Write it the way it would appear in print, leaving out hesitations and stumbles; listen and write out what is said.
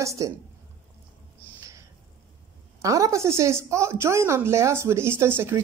Another person says, oh, join and liaise with the Eastern Security.